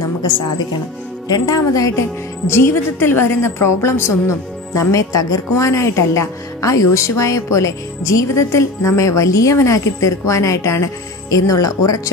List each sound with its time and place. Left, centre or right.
1.3 s a woman's voice: left